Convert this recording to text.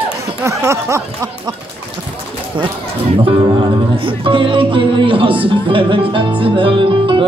Knock her out in a minute. Gilly, gilly, Ossifera, Captain Ellen.